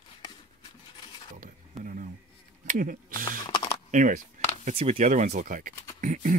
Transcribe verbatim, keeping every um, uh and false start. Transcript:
Build it. I don't know. Anyways, let's see what the other ones look like.